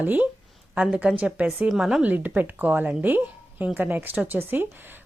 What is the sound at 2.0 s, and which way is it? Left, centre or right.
A woman's voice, right.